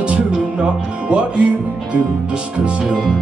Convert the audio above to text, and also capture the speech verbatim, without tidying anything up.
To not what you do, just 'cause you're.